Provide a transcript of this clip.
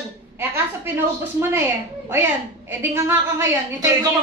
Eh, kaso pinaubos mo na eh. O yan, eh di nga nga ka ngayon. Ito, Ikaw.